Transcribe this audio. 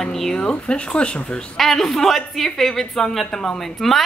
You. Finish the question first. And what's your favorite song at the moment? My